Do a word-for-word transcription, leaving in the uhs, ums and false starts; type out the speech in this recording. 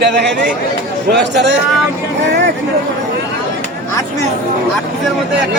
দেখাই দি বয়সটা রে। আট পিস, আট পিসের মধ্যে একটা।